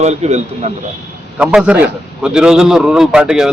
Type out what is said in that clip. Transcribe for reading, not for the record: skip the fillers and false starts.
లెవెల్కి వెళ్తుందంటారా? కంపల్సరీగా సార్, కొద్ది రోజుల్లో రూరల్ పార్టీగా.